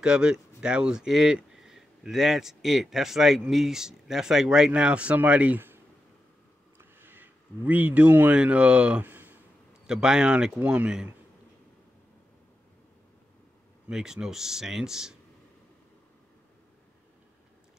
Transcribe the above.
Of it. That was it. That's it. That's like me. That's like right now somebody redoing the Bionic Woman. Makes no sense.